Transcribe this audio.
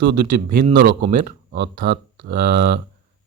দুটি ভিন্ন রকমের, অর্থাৎ।